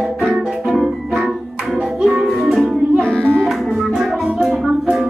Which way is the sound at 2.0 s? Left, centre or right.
Centre.